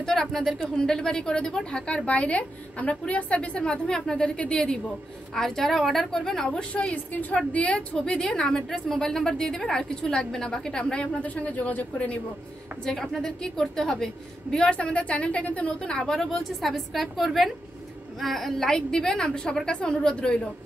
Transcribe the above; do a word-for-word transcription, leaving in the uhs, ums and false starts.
ভেতর আপনাদেরকে home delivery করে দিব। ঢাকার বাইরে আমরা কুরিয়ার সার্ভিসের মাধ্যমে আপনাদেরকে দিয়ে দিব। আর যারা অর্ডার করবেন অবশ্যই স্ক্রিনশট দিয়ে, ছবি দিয়ে, নাম, address, mobile number দিয়ে দিবেন, আর কিছু লাগবে না। বাকিটা আমরাই আপনাদের সঙ্গে যোগাযোগ করে নিব যে আপনাদের কি করতে হবে। ভিউয়ার্স, আমাদের চ্যানেলটা কিন্তু নতুন, আবারও বলছি সাবস্ক্রাইব করবেন, লাইক দিবেন, আমরা সবার কাছে অনুরোধ রইল।